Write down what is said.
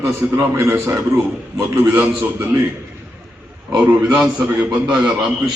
ಸಿದ್ದರಾಮಯ್ಯ ಸಾಹೇಬರು ಮೊದಲು ವಿಧಾನಸೌಧದಲ್ಲಿ ಅವರು ವಿಧಾನಸಭೆಗೆ ಬಂದಾಗ ರಾಮಕೃಷ್ಣ.